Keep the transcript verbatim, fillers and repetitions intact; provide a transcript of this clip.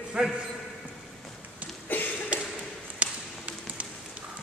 Fünf.